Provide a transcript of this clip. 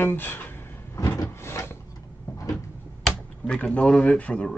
Make a note of it for the